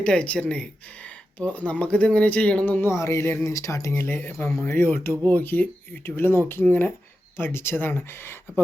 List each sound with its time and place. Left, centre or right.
0.0 s speech: centre
2.8 s a sound: left
3.4 s speech: left
3.9 s speech: left